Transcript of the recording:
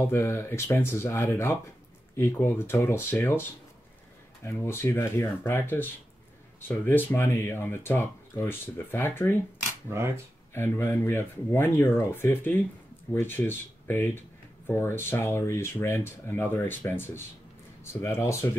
All the expenses added up equal the total sales, and we'll see that here in practice. So this money on the top goes to the factory. Right. And when we have €1.50, which is paid for salaries, rent, and other expenses. So that also